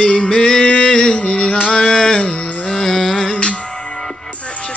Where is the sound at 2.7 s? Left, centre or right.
Centre.